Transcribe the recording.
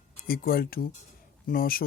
equal to 900।